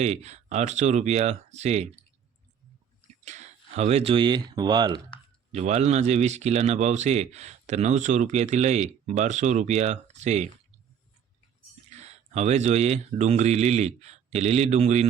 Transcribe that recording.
800 રૂપિયા છે. હવે જોઈએ વાલ. વાલના જે 20 કિલોના ભાવ છે તે 900 રૂપિયાથી લઈ 1200 રૂપિયા છે. હવે જોઈએ ડુંગળી લીલી. જે લીલી ડુંગળીના